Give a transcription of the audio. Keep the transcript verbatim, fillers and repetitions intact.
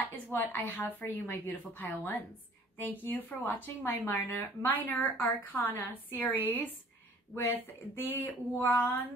That is what I have for you, my beautiful pile ones. Thank you for watching my minor, minor arcana series with the Wands.